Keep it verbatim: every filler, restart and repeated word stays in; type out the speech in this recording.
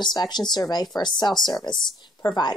Satisfaction survey for a cell service provider.